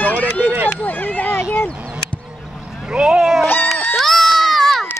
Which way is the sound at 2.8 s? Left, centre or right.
Centre.